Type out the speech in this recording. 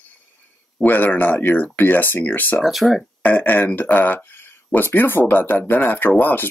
whether or not you're BSing yourself. That's right. And what's beautiful about that, then after a while, it just